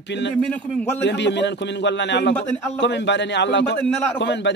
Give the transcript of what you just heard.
Ɓe mbiya minen ko min gollani. Ɓe mbiya minen ko min gollani Allah ko, ko min mbaɗani Allah ko, ko min mbaɗani.